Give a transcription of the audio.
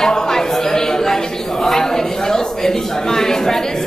Have five siblings. I'm the middle. My brothers.